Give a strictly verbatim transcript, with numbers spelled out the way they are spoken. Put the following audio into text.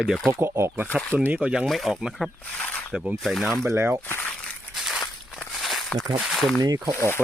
เดี๋ยวเขาก็ออกนะครับต้นนี้ก็ยังไม่ออกนะครับ แต่ผมใส่น้ำไปแล้ว นะครับต้นนี้เขาออก